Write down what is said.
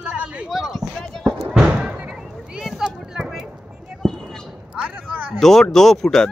दो फुटा।